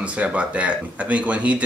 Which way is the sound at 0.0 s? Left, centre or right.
Centre.